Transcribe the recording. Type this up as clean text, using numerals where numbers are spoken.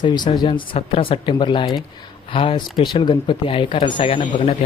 विसर्जन 17 सप्टेंबरला आहे. हा स्पेशल गणपती आहे, कारण सगळ्यांना बघण्यात.